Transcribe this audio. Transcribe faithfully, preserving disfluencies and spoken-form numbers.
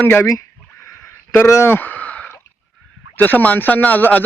घ्यावी. तर अ, जसं माणसांना आज.